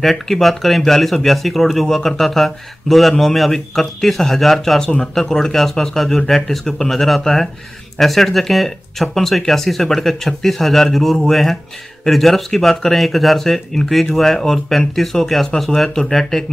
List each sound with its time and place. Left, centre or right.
0.0 s speech: centre
4.7 s speech: centre
15.9 s speech: centre